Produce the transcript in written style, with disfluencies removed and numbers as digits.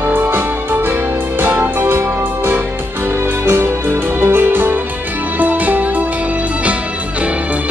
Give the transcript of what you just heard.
(no speech)